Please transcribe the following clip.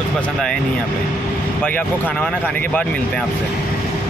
कुछ पसंद आया नहीं यहाँ पे। बाकी आपको खाना वाना खाने के बाद मिलते हैं आपसे।